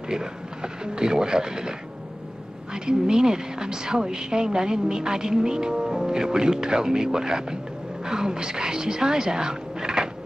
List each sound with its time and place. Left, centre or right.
0.1 s speech: right